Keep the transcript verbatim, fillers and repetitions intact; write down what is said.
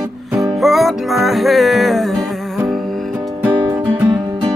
Hold my hand.